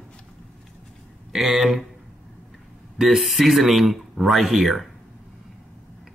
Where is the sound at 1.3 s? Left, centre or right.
Centre.